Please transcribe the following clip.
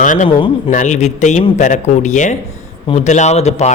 ஞானமும் நல்வித்தையும் பெறக்கூடிய முதலாவது.